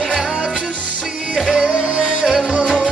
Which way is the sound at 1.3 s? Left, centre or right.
Right.